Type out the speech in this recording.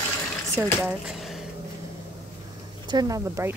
So dark. Turn on the bright.